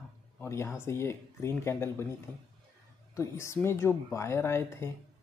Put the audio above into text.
और यहाँ से ये ग्रीन कैंडल बनी थी। तो इसमें जो बायर आए थे।